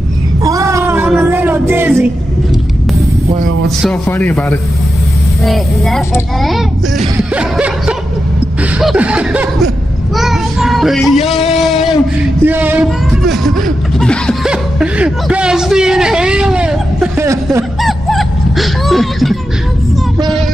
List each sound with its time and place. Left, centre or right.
0.4 s a sound: centre
3.6 s speech: centre
10.1 s child singing: centre
11.1 s a man's voice: left
11.5 s speech: centre